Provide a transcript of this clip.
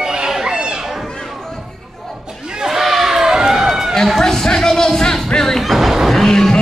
And Chris Tango both sides, Perry. Here they come.